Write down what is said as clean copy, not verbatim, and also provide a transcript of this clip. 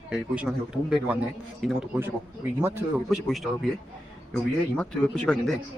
여기 보시면 여기 도움배기 안내 있는 것도 보이시고 여기 이마트 여기 표시 보이시죠? 여기 위에 이마트 표시가 있는데.